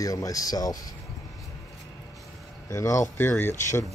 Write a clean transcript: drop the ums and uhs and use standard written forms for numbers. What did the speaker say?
Myself. In all theory, it should